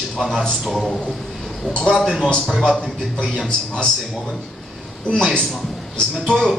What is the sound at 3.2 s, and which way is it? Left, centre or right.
Speech, centre.